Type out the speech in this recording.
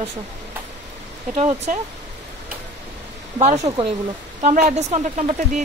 এটা হচ্ছে 1200 করে এগুলো। তো আমরা অ্যাড্রেস কন্ট্যাক্ট নাম্বারটা দিয়ে।